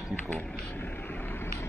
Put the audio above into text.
Tipo.